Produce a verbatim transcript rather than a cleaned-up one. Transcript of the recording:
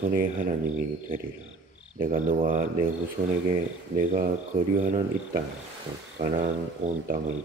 후손의 하나님이 되리라. 내가 너와 네 후손에게 네가 거류하는 이 땅, 곧 가나안 온 땅을.